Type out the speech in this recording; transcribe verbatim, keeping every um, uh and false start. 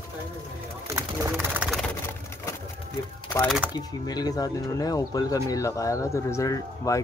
ये पाइट की फीमेल के साथ इन्होंने ओपल का मेल लगाया हुआ है, तो रिज़ल्ट वाइट।